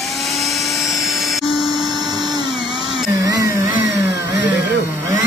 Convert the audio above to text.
ये देख रहे हो।